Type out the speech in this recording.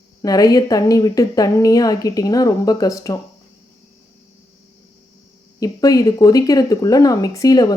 நிறைய தண்ணி விட்டு தண்ணியாக ஆக்கிட்டிங்கன்னா ரொம்ப கஷ்டம். இப்போ இது கொதிக்கிறதுக்குள்ளே நான் மிக்சியில்.